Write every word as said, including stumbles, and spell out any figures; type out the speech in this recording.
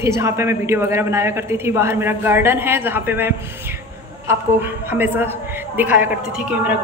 थी जहाँ पे मैं वीडियो वगैरह बनाया करती थी। बाहर मेरा गार्डन है जहाँ पे मैं आपको हमेशा दिखाया करती थी कि मेरा।